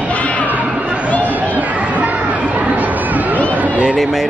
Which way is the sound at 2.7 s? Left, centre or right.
Right.